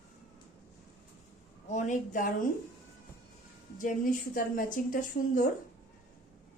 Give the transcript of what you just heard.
অনেক দারুণ, যেমনি সুতার ম্যাচিংটা সুন্দর।